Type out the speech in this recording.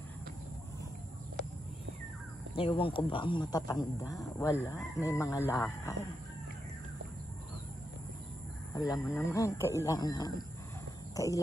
Ewan ko ba ang matatanda? Wala. May mga lakad. Alam mo naman, kailangan.